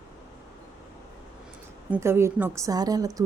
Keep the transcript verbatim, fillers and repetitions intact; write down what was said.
ఇంకా వీటిని ఒకసారి అలా.